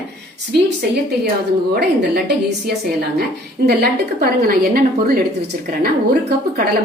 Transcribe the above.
Sweet செய்ய தெரியாதவங்க கூட இந்த லட்டை ஈஸியா செய்யலாங்க. இந்த லட்டுக்கு பாருங்க, நான் என்னென்ன பொருள் எடுத்து வச்சிருக்கிறேன்னா, ஒரு கப்பு கடலை.